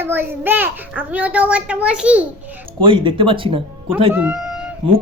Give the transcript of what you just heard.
বসবে, আমিও তো বসতে বসি। কই দেখতে পাচ্ছি না, কোথায় তুমি? মুখ।